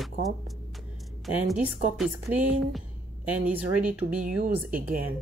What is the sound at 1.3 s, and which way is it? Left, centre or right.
A woman's voice, centre.